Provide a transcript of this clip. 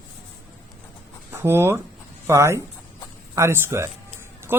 4 pi r square.